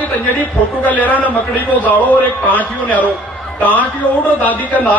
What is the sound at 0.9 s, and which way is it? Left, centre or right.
A man's voice, left.